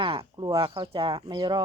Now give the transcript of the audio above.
กลัวเขาจะไม่รอด